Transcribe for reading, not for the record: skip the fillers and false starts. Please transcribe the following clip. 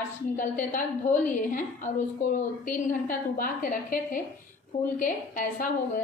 निकलते तक धो लिए हैं और उसको 3 घंटा डुबा के रखे थे, फूल के ऐसा हो गया।